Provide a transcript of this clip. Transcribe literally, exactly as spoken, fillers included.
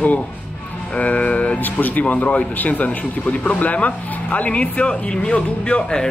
O eh, dispositivo Android senza nessun tipo di problema. All'inizio il mio dubbio era